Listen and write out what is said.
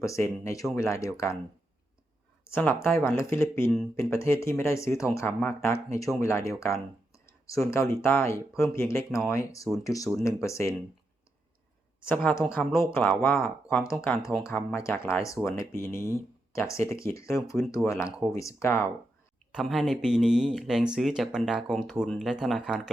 0.01% ในช่วงเวลาเดียวกัน สำหรับไต้หวันและฟิลิปปินส์เป็นประเทศที่ไม่ได้ซื้อทองคำมากนักในช่วงเวลาเดียวกัน ส่วนเกาหลีใต้เพิ่มเพียงเล็กน้อย 0.01% สภาทองคำโลกกล่าวว่าความต้องการทองคำมาจากหลายส่วนในปีนี้ จากเศรษฐกิจเริ่มฟื้นตัวหลังโควิด-19 ทำให้ในปีนี้แรงซื้อจากบรรดากองทุนและธนาคาร